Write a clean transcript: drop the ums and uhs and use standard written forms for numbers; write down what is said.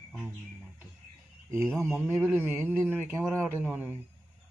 අම්මට. ඒ මම මේ වෙලේ මේ එන්න එන්න මේ කැමරාවට එනවනේ මේ.